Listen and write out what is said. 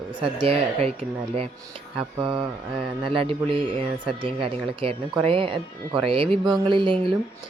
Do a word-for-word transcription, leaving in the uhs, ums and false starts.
സദ്യ കഴിക്കുന്നതല്ലേ. അപ്പോൾ നല്ല അടിപൊളി സദ്യയും കാര്യങ്ങളൊക്കെ ആയിരുന്നു. കുറേ കുറേ വിഭവങ്ങളില്ലെങ്കിലും.